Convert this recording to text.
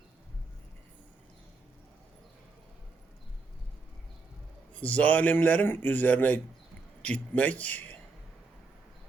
Zalimlerin üzerine gitmek.